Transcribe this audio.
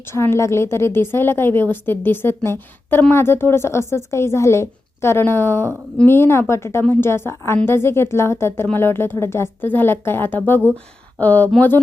छान लागले तरी दिसायला काही व्यवस्थित दिसत नाही. तर माझं थोडंसं असंच काही झालं आहे, कारण मी ना बटाटा म्हणजे असा अंदाजे घेतला होता, तर मला वाटलं थोडा जास्त झाला काय, आता बघू मोजून.